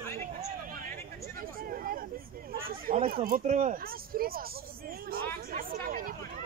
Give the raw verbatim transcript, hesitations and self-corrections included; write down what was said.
Алекса, вътре, бе!